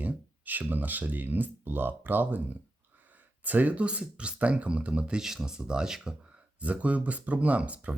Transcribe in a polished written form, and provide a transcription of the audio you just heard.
Щоб наша рівність була правильною. Це є досить простенька математична задачка, з якою без проблем справляється.